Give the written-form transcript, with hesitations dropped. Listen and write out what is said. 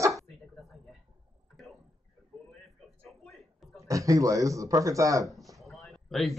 He like, this is the perfect time. They